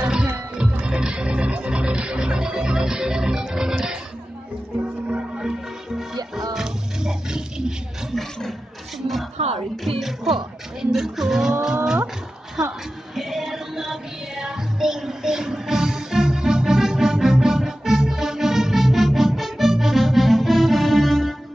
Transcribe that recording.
Yeah. Party people in the club. Huh.